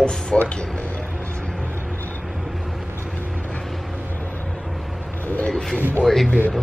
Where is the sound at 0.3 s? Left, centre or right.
Left.